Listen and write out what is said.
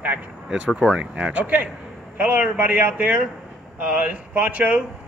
Action. It's recording. Action. Okay. Hello, everybody out there. This is Poncho.